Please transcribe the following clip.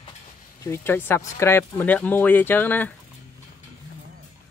ជួយចុច Subscribe ម្នាក់មួយអីចឹងណា។